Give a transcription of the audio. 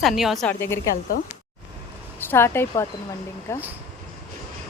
సన్నీ వాడి దగ్గరికి వెళ్తాం. స్టార్ట్ అయిపోతున్నామండి ఇంకా.